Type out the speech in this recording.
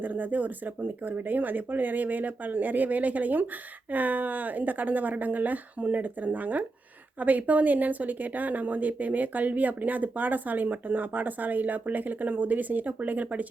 இருந்தது ஒரு சிறப்பு மிக்க ஒரு விடயம். அதே போல் நிறைய வேலைகளையும் இந்த கடந்த வருடங்களில் முன்னெடுத்திருந்தாங்க. அப்போ இப்போ வந்து என்னென்னு சொல்லி கேட்டால், நம்ம வந்து எப்பயுமே கல்வி அப்படின்னா அது பாடசாலை மட்டும்தான். பாடசாலையில் பிள்ளைகளுக்கு நம்ம உதவி செஞ்சுட்டா பிள்ளைகள் படித்து.